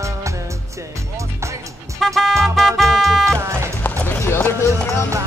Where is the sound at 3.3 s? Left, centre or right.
Right.